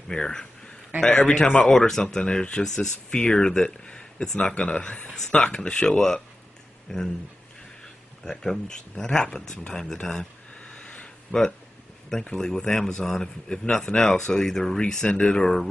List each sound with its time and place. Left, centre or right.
0.1 s a man's voice: centre
1.7 s a man's voice: centre
8.2 s a man's voice: centre
10.6 s a sound: left
12.3 s a man's voice: centre